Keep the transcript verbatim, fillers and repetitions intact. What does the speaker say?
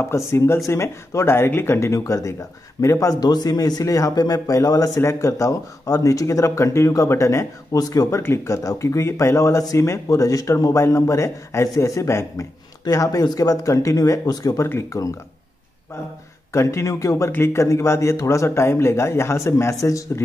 आपका single SIM है तो वो डायरेक्टली कंटिन्यू कर देगा। मेरे पास दो सिम है, इसीलिए यहाँ पे मैं पहला वाला सिलेक्ट करता हूँ और नीचे की तरफ कंटिन्यू का बटन है उसके ऊपर क्लिक करता हूँ, क्योंकि ये पहला वाला सिम है वो register mobile number है आई सी आई सी आई बैंक में। तो यहाँ पे उसके बाद कंटिन्यू है उसके ऊपर क्लिक करूँगा। कंटिन्यू के ऊपर क्लिक करने के बाद ये थोड़ा सा टाइम लेगा। यहाँ से मैसेज।